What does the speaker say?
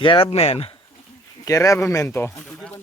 कॅरबमॅन, कॅरबमॅन तो.